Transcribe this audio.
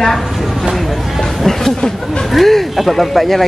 Bapak-bapaknya lagi.